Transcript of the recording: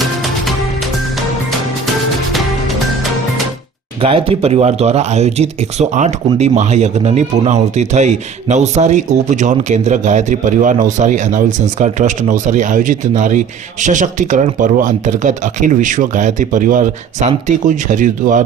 ગાયત્રી પરિવાર દ્વારા આયોજિત 108 કુંડી મહાયજ્ઞની પૂર્ણાહુતિ થઈ. નવસારી ઉપઝોન કેન્દ્ર ગાયત્રી પરિવાર નવસારી, અનાવિલ સંસ્કાર ટ્રસ્ટ નવસારી આયોજિત નારી સશક્તિકરણ પર્વ અંતર્ગત અખિલ વિશ્વ ગાયત્રી પરિવાર શાંતિકુંજ હરિદ્વાર.